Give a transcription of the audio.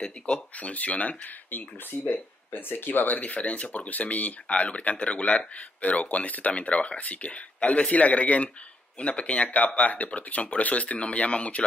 Sintético funcionan. Inclusive pensé que iba a haber diferencia porque usé mi lubricante regular, pero con este también trabaja. Así que tal vez sí le agreguen una pequeña capa de protección. Por eso este no me llama mucho la